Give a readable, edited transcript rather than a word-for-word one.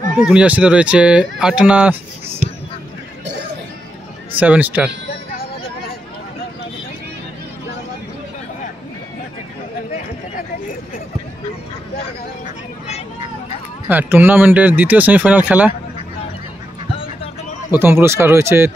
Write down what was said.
বেগুনি জার্সিতে রয়েছে আটনা 7 স্টার। হ্যাঁ, টুর্নামেন্টের দ্বিতীয় সেমিফাইনাল খেলা। প্রথম পুরস্কার রয়েছে।